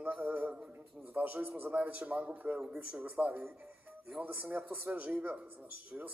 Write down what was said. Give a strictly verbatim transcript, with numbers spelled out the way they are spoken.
Važili smo za najveće mangupe u bivšoj Jugoslaviji i onda sam ja to sve živeo, znaš, živeo.